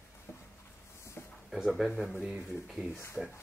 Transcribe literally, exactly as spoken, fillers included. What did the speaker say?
Ez a bennem lévő kész tett.